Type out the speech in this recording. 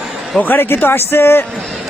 ওখানে কিন্তু আসছে।